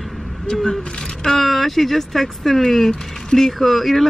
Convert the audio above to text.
Oh, she just texted me. Dijo, mira.